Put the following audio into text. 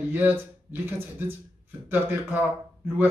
اللي كتحدث في الدقيقة.